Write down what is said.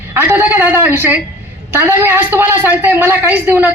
आठवतं का दादा हा विषय? दादा, मी आज तुम्हाला सांगते, मला काहीच देऊ नका.